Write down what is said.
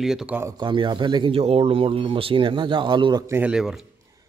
लिए तो कामयाब है, लेकिन जो old model machine है ना, जहाँ आलू रखते हैं लेबर,